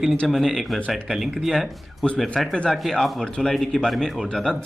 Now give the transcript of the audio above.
के नीचे मैंने एक वेबसाइट का लिंक दिया है, उस वेबसाइट पे जाके आप वर्चुअल आईडी के बारे में और ज़्यादा।